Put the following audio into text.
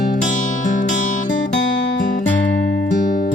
(no speech)